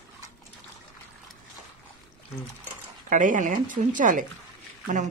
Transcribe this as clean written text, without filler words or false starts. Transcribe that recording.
కడేయాలి కానీ చుంచాలి మనం.